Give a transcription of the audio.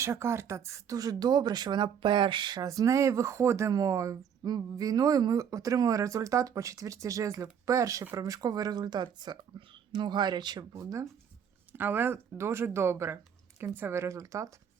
Перша карта, це дуже добре, що вона перша. З неї виходимо війною, ми отримали результат по четвірці жезлів. Перший проміжковий результат, це, ну, гаряче буде. Але дуже добре. Кінцевий результат.